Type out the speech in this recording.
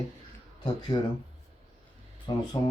Takıyorum. Sonra son.